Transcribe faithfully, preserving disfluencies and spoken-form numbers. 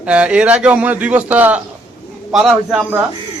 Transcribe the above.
এর আগেও মনে হয় দুই বস্তা পারা হয়েছে আমরা।